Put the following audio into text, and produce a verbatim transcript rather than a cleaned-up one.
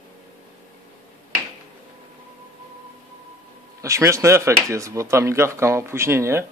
No, śmieszny efekt jest, bo ta migawka ma opóźnienie.